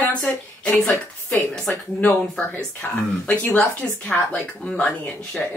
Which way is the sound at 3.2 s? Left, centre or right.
Left.